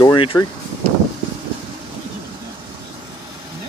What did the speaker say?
Door entry.